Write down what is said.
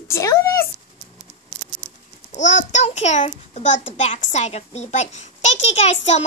Do this? Well, don't care about the backside of me, but thank you guys so much.